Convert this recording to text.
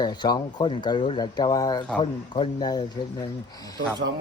สองคนก็รู้แล้ว แต่ว่า ครับ คนใหญ่คนหนึ่ง ตัวสอง